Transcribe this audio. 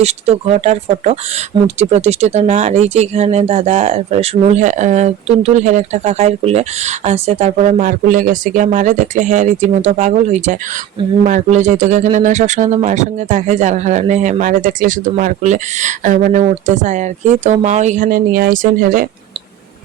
প্রতিষ্ঠিত ঘট আর ফটো, মূর্তি প্রতিষ্ঠিত না। আর এই যে এখানে দাদা, তারপরে সুনুল তুনতুল হের একটা কাকাইয়ের কুলে আছে, তারপরে মার কুলে গেছে গিয়া। মারে দেখলে হ্যাঁ রীতিমতো পাগল হয়ে যায়, মার কুলে যাইতো এখানে না, সবসময় তো মার সঙ্গে থাকে, যার কারণে হ্যাঁ মারে দেখলে শুধু মার কুলে মানে উঠতে চায় আর কি। তো মাও এখানে নিয়ে আইসেন হেরে।